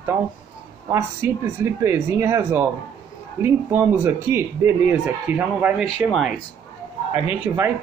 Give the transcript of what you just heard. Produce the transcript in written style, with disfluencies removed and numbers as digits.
Então, uma simples limpezinha resolve. Limpamos aqui, beleza, aqui já não vai mexer mais. A gente vai